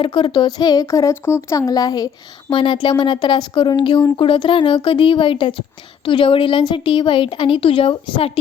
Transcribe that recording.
करतोस हे खरंच खूप चांगलं आहे. मनातल्या मनात त्रास करून घेऊन कुढत राहणं कधीही वाईटच. तुझ्या वडिलांसाठी वाईट आणि तुझ्यासाठी.